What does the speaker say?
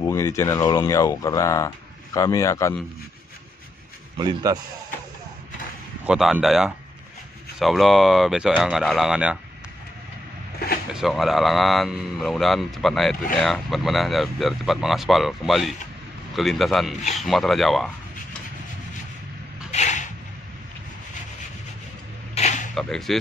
Hubungi di channel Lolong Yau karena kami akan melintas kota Anda ya. Insya Allah besok ya nggak ada halangan ya. Besok nggak ada halangan, mudah-mudahan cepat naik tripnya ya teman-teman ya, biar cepat mengaspal kembali ke lintasan Sumatera Jawa. Tetap eksis.